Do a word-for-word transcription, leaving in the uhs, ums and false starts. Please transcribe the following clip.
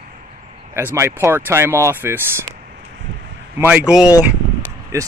as my part-time office. My goal is